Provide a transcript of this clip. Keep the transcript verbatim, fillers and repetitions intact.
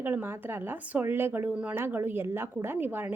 ಮಾತ್ರ ಅಲ್ಲ, ಸೊಳ್ಳೆಗಳು, ನೊಣಗಳು ಎಲ್ಲ ಕೂಡ ನಿವಾರಣೆ.